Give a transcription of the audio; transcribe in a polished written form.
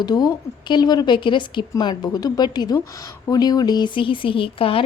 ಕೆಲವರು ಬೇಕಿದ್ರೆ ಸ್ಕಿಪ್ ಮಾಡಬಹುದು. ಬಟ್ ಇದು ಹುಳಿ ಹುಳಿ, ಸಿಹಿ ಸಿಹಿ, ಖಾರ.